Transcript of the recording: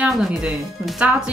취향은 이제 좀 짜지.